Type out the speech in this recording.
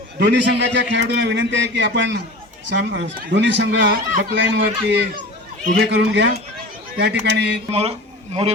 दोन्ही संघाच्या खेळाडूंना विनंती आहे की आपण दोन्ही संघ बकलाईनवरती उभे करून घ्या. त्या ठिकाणी मोरे.